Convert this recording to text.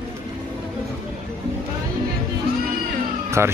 Karşı.